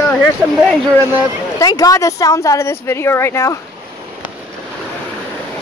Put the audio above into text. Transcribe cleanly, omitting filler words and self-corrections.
Here's some danger in this. Thank God the sound's out of this video right now.